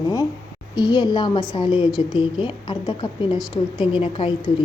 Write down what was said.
ಈ ಎಲ್ಲ ಮಸಾಲೆಯ ಜೊತೆಗೆ ಅರ್ಧ ಕಪ್ಪಿನಷ್ಟು ತೆಂಗಿನಕಾಯಿ ತುರಿ.